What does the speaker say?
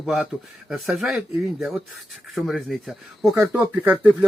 Багато сажають, і він йде. От в чому різниця. По картоплі, картопля.